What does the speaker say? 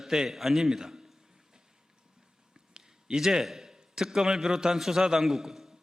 절대 아닙니다. 이제 특검을 비롯한 수사당국